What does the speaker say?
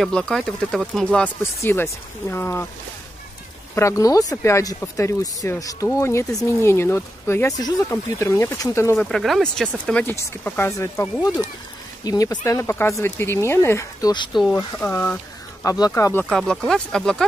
Облака, это вот эта вот мгла спустилась. Прогноз, опять же, повторюсь, что нет изменений. Но вот я сижу за компьютером, у меня почему-то новая программа сейчас автоматически показывает погоду. И мне постоянно показывает перемены, то, что облака, облака, облака, облака.